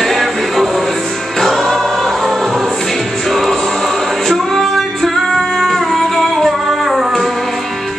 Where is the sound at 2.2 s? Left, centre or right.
Centre.